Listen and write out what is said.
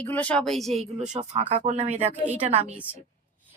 এগুলো সব এই যে এইগুলো সব ফাঁকা করলাম, এই দেখো এইটা নামিয়েছি।